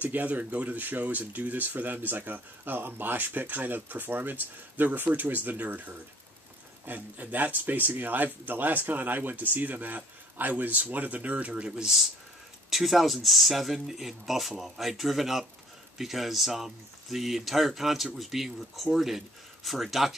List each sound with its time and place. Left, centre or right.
0.0 s speech: right
11.8 s speech: centre